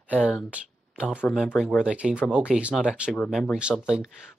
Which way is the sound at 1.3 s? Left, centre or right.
Centre.